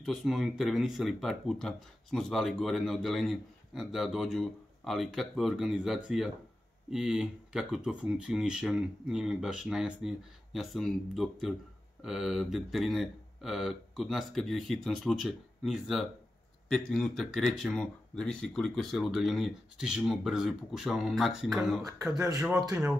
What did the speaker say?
To smo intervenisali par puta, smo zvali gore na odelenje da dođu, ali kakva je organizacija i kako to funkcioniše, nije mi baš najjasnije. Ja sam doktor veterine. Kod nas kad je hitan slučaj, mi za 5 minuta krećemo, zavisi koliko je selo udaljenije, stižemo brzo i pokušavamo maksimalno. Kada je životinja u